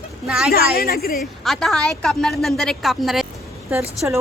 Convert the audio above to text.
नाही guys. झाले नखरे. आता हा एक कापणार, नंतर एक कापणार आहे. तर चलो.